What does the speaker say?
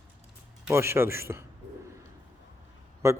O aşağı düştü. Bak.